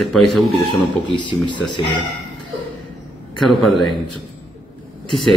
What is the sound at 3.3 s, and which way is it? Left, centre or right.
Speech, centre.